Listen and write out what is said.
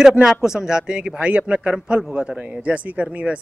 फिर अपने आप को समझाते हैं कि भाई अपना कर्मफल भुगत रहे हैं, जैसी करनी वैसी।